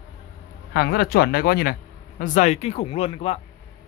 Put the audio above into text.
Hàng rất là chuẩn đây các bác nhìn này. Nó dày kinh khủng luôn các bạn.